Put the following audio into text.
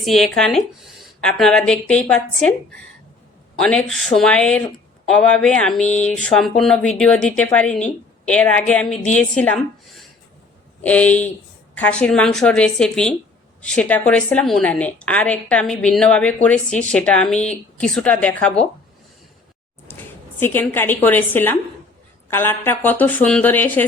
এখানে আপনারা দেখতেই পাচ্ছেন। অনেক সময়ের অভাবে আমি সম্পূর্ণ ভিডিও দিতে পারিনি। এর আগে আমি দিয়েছিলাম এই খাসির মাংসর রেসিপি, সেটা করেছিলাম উনানে। আর একটা আমি ভিন্নভাবে করেছি, সেটা আমি কিছুটা দেখাবো। চিকেন কারি করেছিলাম, কালারটা কত সুন্দর এসেছে।